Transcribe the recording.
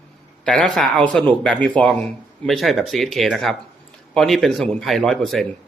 แต่ถ้าสระเอาสนุกแบบมีฟองไม่ใช่แบบ CSK นะครับ เพราะนี่เป็นสมุนไพร100%